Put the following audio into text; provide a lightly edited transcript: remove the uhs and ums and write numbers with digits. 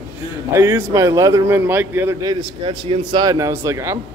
I used my Leatherman mic the other day to scratch the inside, and I was like, I'm